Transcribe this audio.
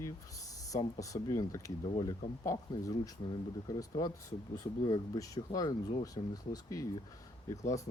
Сам по собі він такий доволі компактний, зручно ним буде користуватися, особливо як без чехла, він зовсім не слизький і класно.